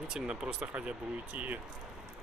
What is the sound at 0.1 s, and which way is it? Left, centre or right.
Speech, centre.